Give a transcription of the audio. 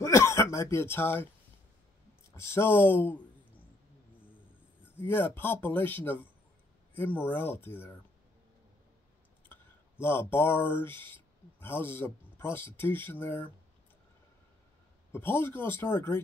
Might be a tie. So, yeah, population of immorality there. A lot of bars, houses of prostitution there. But Paul's going to start a great